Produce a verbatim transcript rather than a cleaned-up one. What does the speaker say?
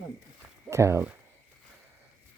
ครับ